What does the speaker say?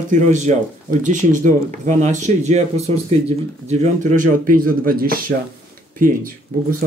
Rozdział od 10 do 12 i Dzieje Apostolskie 9 rozdział od 5 do 25. Błogosław.